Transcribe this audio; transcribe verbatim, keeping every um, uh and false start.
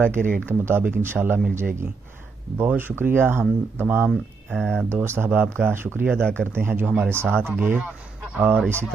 के रेट के मुताबिक इंशाल्लाह मिल जाएगी। बहुत शुक्रिया, हम तमाम दोस्त अहबाब का शुक्रिया अदा करते हैं जो हमारे साथ गए और इसी।